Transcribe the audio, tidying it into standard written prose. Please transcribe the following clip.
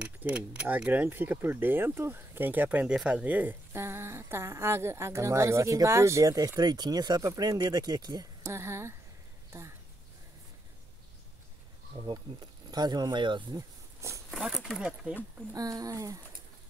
Pequenininha. A grande fica por dentro, quem quer aprender a fazer. Ah, tá. A grandona fica maior fica embaixo. Por dentro, é estreitinha só para aprender daqui a aqui. Aham, tá. Eu vou fazer uma maiorzinha. Só que eu tiver tempo, né? Ah, é.